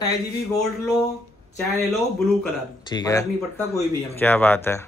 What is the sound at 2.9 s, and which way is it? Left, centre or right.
Speech, centre.